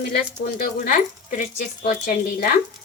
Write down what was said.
ఇలా స్పూన్తో కూడా ప్రెస్ చేసుకోవచ్చండి ఇలా.